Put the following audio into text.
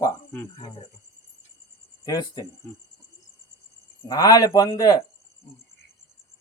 ತಿಳಿಸ್ತೀನಿ. ನಾಳೆ ಬಂದು.